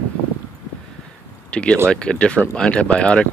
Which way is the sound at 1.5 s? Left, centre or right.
Centre.